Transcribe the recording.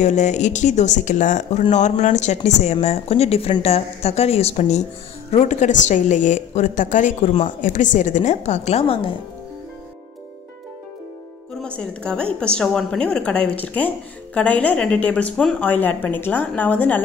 இட்லி தோசைக்கெல்லாம் ஒரு நார்மலான சட்னி செய்யாமல் கொஞ்சம் டிஃப்ரெண்ட்டாக தக்காளி யூஸ் பண்ணி ரோட்டுக்கடை ஸ்டைல்லையே ஒரு தக்காளி குருமா எப்படி செய்கிறதுன்னு பார்க்கலாம் வாங்க. குருமா செய்கிறதுக்காக இப்போ ஸ்டவ் ஆன் பண்ணி ஒரு கடாய் வச்சுருக்கேன். கடாயில் 2 table spoon oil add பண்ணிக்கலாம். நான் வந்து நல்ல